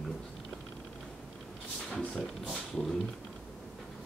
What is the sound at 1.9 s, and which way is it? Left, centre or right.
Speech, centre.